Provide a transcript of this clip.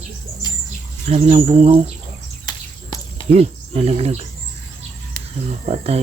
Marami ng bunga oh. Yun, nalaglag. So, pa tayo.